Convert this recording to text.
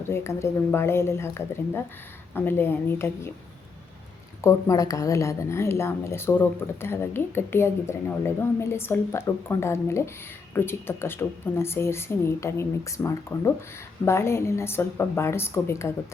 ಯಾಕಂದರೆ ಇದನ್ನು ಬಾಳೆ ಎಲೆಯಲ್ಲಿ ಹಾಕೋದ್ರಿಂದ ಆಮೇಲೆ ನೀಟಾಗಿ ಕೋಟ್ ಮಾಡೋಕ್ಕಾಗಲ್ಲ ಅದನ್ನು, ಎಲ್ಲ ಆಮೇಲೆ ಸೋರೋಗ್ಬಿಡುತ್ತೆ. ಹಾಗಾಗಿ ಗಟ್ಟಿಯಾಗಿದ್ರೇ ಒಳ್ಳೆಯದು. ಆಮೇಲೆ ಸ್ವಲ್ಪ ರುಬ್ಕೊಂಡಾದಮೇಲೆ ರುಚಿಗೆ ತಕ್ಕಷ್ಟು ಉಪ್ಪನ್ನು ಸೇರಿಸಿ ನೀಟಾಗಿ ಮಿಕ್ಸ್ ಮಾಡಿಕೊಂಡು ಬಾಳೆ ಎಲೆನ ಸ್ವಲ್ಪ ಬಾಡಿಸ್ಕೋಬೇಕಾಗುತ್ತೆ.